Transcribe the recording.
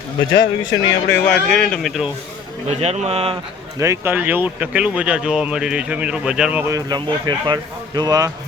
બજાર વિશેની આપણે વાત કરીએ તો મિત્રો, બજારમાં ગઈકાલ જેવું ટકેલું બજાર જોવા મળી રહ્યું છે. મિત્રો, બજારમાં કોઈ લાંબો ફેરફાર જોવા.